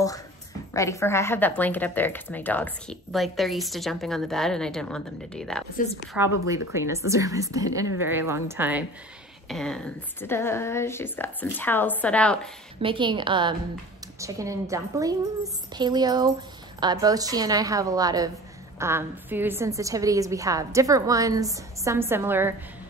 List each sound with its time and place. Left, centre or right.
0.7 s speech: centre
6.7 s a woman's voice: centre
12.8 s a woman's voice: centre